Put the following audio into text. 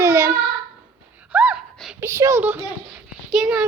Dedim. Ha, bir şey oldu. Gelin.